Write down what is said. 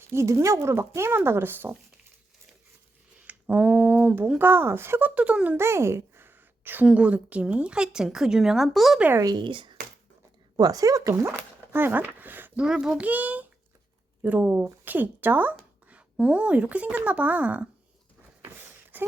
이 능력으로 막 게임한다 그랬어. 뭔가 새 거 뜯었는데 중고 느낌이. 하여튼 그 유명한 블루베리. 뭐야, 세 개밖에 없나? 하여간 rulebook이 요렇게 있죠? 오, 이렇게 생겼나봐.